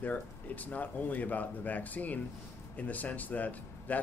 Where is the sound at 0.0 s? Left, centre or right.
Left.